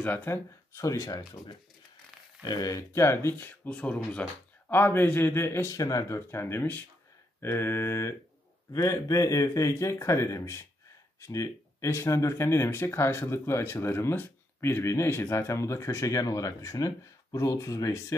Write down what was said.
Zaten soru işareti oluyor. Evet, geldik bu sorumuza. ABCD eşkenar dörtgen demiş. Ve BEFG kare demiş. Şimdi eşkenar dörtgen ne demişti? Karşılıklı açılarımız birbirine eşit. Zaten bu da köşegen olarak düşünün. Bura 35 ise